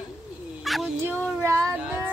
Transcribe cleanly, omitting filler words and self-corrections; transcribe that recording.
Would you rather?